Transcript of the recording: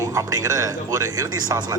அப்படிங்கிற ஒரு இறுதி சாசனம்.